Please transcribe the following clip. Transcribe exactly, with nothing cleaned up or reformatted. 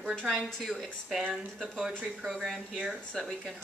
We're trying to expand the poetry program here so that we can.